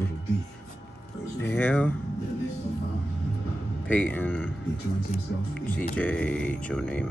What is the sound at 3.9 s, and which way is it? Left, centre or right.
Speech, centre.